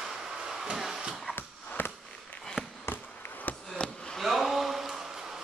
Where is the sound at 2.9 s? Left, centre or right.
Left.